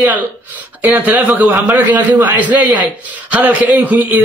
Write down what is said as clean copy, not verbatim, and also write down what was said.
Inaan teleefonka waxaa mararka qaarkiid waxaa isleeyahay hadalka ay ku.